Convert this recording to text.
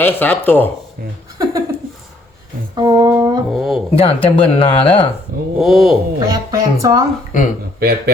สามตัว โอ้ โอ้ ย่านแต่เบิ้ลหน้าเด้อ โอ้ 882 8